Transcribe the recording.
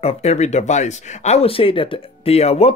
of every device. I would say that the